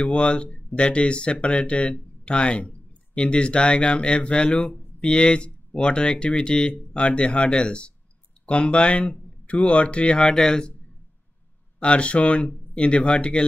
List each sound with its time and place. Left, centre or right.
0.0 s speech: left
10.1 s speech: centre
11.8 s speech: left